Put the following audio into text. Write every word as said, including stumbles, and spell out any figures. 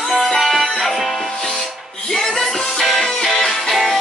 Yeah, there's no